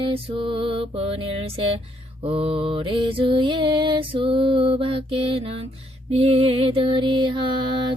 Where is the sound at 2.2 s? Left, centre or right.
Right.